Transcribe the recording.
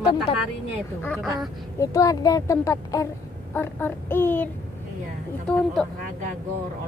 Mataharinya itu. Coba. Itu ada tempat R R R I. Iya, itu untuk olahraga gor.